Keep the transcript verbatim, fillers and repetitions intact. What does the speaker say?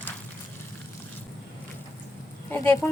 দেখুন।